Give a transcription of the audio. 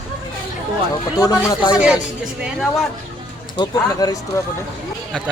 So, patulong muna tayo, guys. Opo, nakarehistro ako doon. At